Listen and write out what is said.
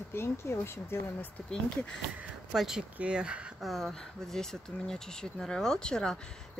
Ступеньки, в общем, делаем мы ступеньки. Пальчики вот здесь вот у меня чуть-чуть нарывал вчера.